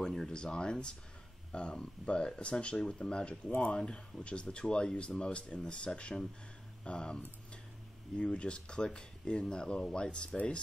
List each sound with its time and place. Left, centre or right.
0.0 s speech: centre